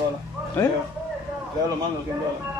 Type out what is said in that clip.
إيه؟ لا لا ما.